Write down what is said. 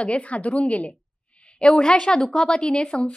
लगेच हादरून गेले. एवढ्याशा दुखापतीने.